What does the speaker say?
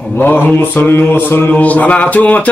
اللهم صل وسلم. صلاة.